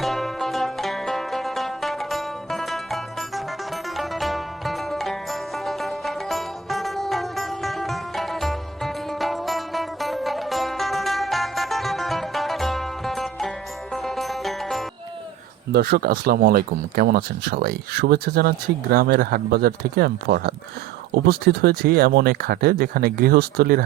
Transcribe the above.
দর্শক আসসালামু আলাইকুম, কেমন আছেন সবাই? শুভেচ্ছা জানাচ্ছি গ্রামের হাটবাজার থেকে। আমি ফরহাদ। উপস্থিত হয়েছি এমন এক হাটে যেখানে গৃহস্থলীর।